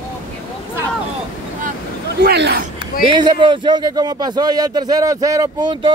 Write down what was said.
Dice producción que como pasó ya el tercero, 0 puntos.